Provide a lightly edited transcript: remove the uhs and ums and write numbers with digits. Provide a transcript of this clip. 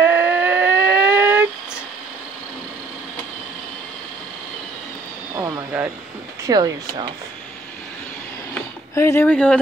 Oh my god. Kill yourself. Alright, there we go.